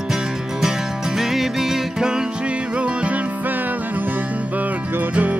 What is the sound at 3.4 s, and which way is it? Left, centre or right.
Music, right.